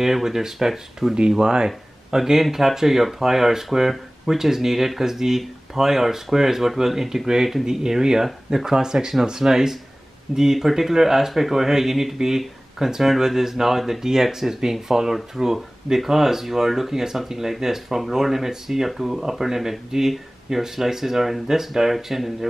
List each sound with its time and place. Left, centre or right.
0.0 s speech: centre